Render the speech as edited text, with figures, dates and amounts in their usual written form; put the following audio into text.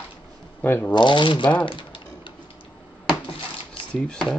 Nice Rawlings bat. Steep stack.